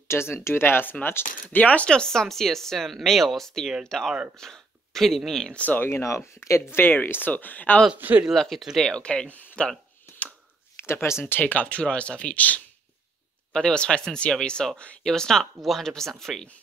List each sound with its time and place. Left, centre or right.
0.1 s speech: left
1.6 s speech: left
1.9 s speech: centre
5.5 s speech: left
5.8 s speech: left
6.7 s speech: left
8.0 s speech: right
8.4 s speech: centre
8.8 s speech: centre
10.9 s speech: left
11.3 s speech: left
11.6 s speech: left
13.5 s speech: centre